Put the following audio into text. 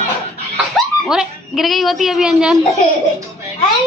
अरे गिर गई होती है अभी अनजान।